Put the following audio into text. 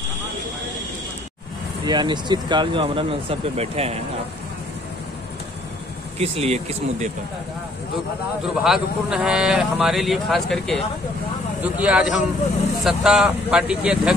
ये अनिश्चित काल जो आमरण अनशन पे बैठे हैं आप, किस लिए, किस मुद्दे पर? दुर्भाग्यपूर्ण है हमारे लिए, खास करके जो कि आज हम सत्ता पार्टी के अध्यक्ष।